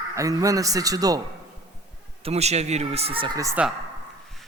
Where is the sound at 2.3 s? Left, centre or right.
Right.